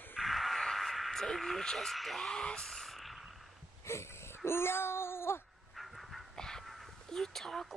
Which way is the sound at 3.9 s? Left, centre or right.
Left.